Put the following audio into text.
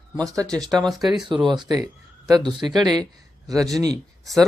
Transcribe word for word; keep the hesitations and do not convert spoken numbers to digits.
मस्त चेष्टामस्करी सुरू असते. तर दुसरीकडे रजनी सर्व.